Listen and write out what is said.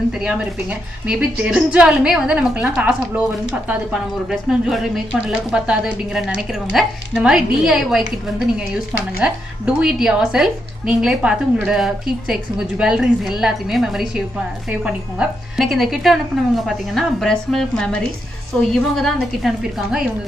தெரியாமல் இருப்பீங்க. மேபி தெரிஞ்சாலுமே வந்து நமக்கெல்லாம் காசு அவ்வளோ வந்து பத்தாதுப்பா, நம்ம ஒரு breast milk jewellery make பண்ணுற அளவுக்கு பத்தாது அப்படிங்கிற நினைக்கிறவங்க இந்த மாதிரி DIY kit வந்து நீங்கள் யூஸ் பண்ணுங்க. Do it your self. நீங்களே பார்த்து உங்களோட கீப் சேக்ஸ், உங்கள் ஜுவல்லரிஸ் எல்லாத்தையுமே மெமரி சேவ் பண்ணிக்கோங்க. எனக்கு இந்த கிட் அனுப்புனவங்க பார்த்தீங்கன்னா breast milk memories. So இவங்க தான் அந்த கிட் அனுப்பியிருக்காங்க. இவங்க.